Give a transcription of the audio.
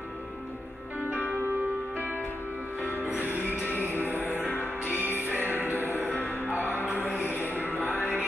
Redeemer, Defender, our great and mighty.